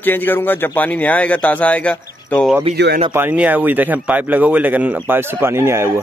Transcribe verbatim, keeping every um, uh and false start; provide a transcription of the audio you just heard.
Change करूंगा जब पानी नहीं आएगा, ताज़ा आएगा। तो अभी जो है ना पानी नहीं आया हुआ, देखें पाइप लगा हुआ है लेकिन पाइप से पानी नहीं आया हुआ।